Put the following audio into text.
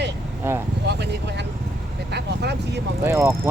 เออ ออกไปนี่ก็ไปทันไปตัดออกพระราม4หมอง ไปออกหัว